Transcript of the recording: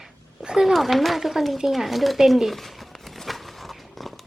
คือหล่อกันมากทุกคนจริงๆอ่ะ ดูเต็นดิ